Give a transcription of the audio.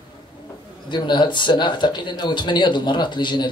ضمن هذه السنة أعتقد أنه 8 المرات اللي جينا.